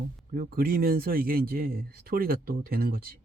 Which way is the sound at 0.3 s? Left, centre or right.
Right.